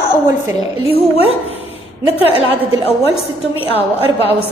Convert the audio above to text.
أول فرع اللي هو نقرأ العدد الأول 674.